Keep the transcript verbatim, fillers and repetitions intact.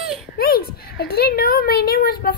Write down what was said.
Thanks. I didn't know my name was.